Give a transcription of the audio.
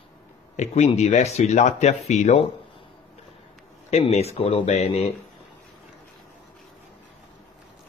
E quindi verso il latte a filo e mescolo bene.